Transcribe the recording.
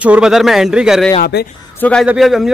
चोर बाजार में एंट्री कर रहे हैं यहाँ पे। सो गाइस अभी हम।